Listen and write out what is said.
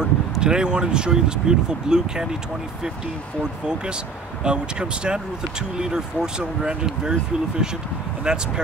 Today I wanted to show you this beautiful blue candy 2015 Ford Focus, which comes standard with a 2-liter 4-cylinder engine, very fuel efficient, and that's paired.